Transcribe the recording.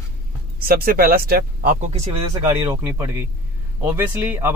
सबसे पहला स्टेप, आपको किसी वजह से गाड़ी रोकनी पड़ गई, ऑब्वियसली अब।